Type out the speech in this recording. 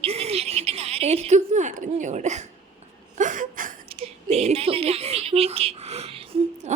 എനിക്കൊന്നും അറിഞ്ഞൂടാ. ദൈവമേ.